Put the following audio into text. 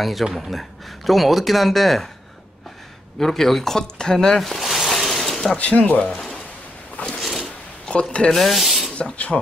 방이죠 뭐. 네. 조금 어둡긴 한데 이렇게 여기 커튼을 딱 치는 거야. 커튼을 싹 쳐.